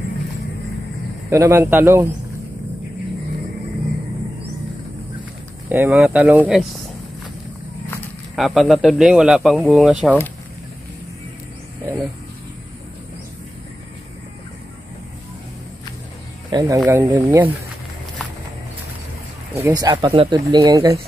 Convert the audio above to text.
Ito naman talong. Yan mga talong guys. Apat na tudling, wala pang bunga siya oh. Ayan oh. Yan, hanggang dun yan. Guys, apat na tudling yan guys.